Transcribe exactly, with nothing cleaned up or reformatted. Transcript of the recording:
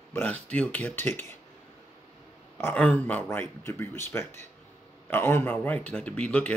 But I still kept ticking. I earned my right to be respected. I earned my right to not to be looked at.